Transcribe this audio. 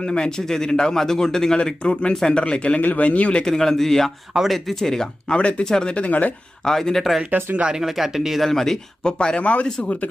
Mention ചെയ്തിട്ടുണ്ടാകും. അതുകൊണ്ട് നിങ്ങൾ റിക്രൂട്ട്മെൻറ്റ് സെൻറ്ററിലേക്ക് അല്ലെങ്കിൽ വെന്യൂവിലേക്ക് നിങ്ങൾ എന്ത് ചെയ്യുക? അവിടെ എത്തിച്ചേരുക. അവിടെ എത്തിച്ചേർന്നിട്ട് നിങ്ങൾ ഇതിന്റെ ട്രയൽ ടെസ്റ്റും കാര്യങ്ങളൊക്കെ അറ്റൻഡ് ചെയ്താൽ മതി. അപ്പോൾ പരമാവധി സുഹൃത്തുക്കൾ.